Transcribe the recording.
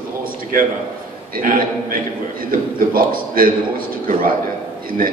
The horse together and make it work. The horse took a rider in that.